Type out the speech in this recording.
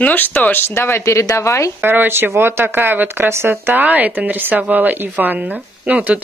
Ну что ж, давай передавай. Короче, вот такая вот красота. Это нарисовала Иванна. Ну, тут